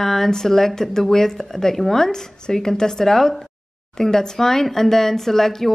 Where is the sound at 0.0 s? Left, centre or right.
Centre.